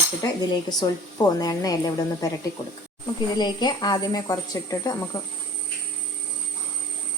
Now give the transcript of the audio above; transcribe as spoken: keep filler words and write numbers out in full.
വെച്ചിട്ട് ഇതിലേക്ക് സ്വല്പം ഒന്ന് എണ്ണയെല്ലാം ഇവിടെ ഒന്ന് പുരട്ടി കൊടുക്കും. നമുക്കിതിലേക്ക് ആദ്യമേ കുറച്ചിട്ടിട്ട് നമുക്ക്.